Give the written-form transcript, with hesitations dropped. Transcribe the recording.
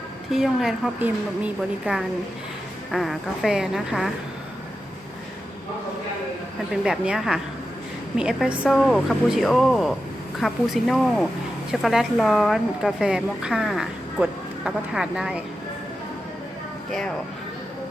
ที่โรงแรมฮอปอินมีบริการ กาแฟนะคะ มันเป็นแบบนี้ค่ะ มีเอสเปรสโซ่ คาปูชิโอ คาปูชิโน่ ช็อกโกแลตร้อน กาแฟมอคค่า กดรับประทานได้ แก้ว